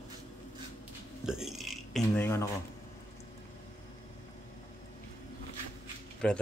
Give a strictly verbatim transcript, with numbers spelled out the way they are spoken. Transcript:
Yun na yung ano ko.